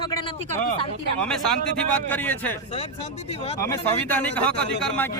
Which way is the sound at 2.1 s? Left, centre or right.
Centre.